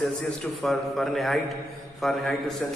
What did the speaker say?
Celsius to Fahrenheit, Fahrenheit to Celsius.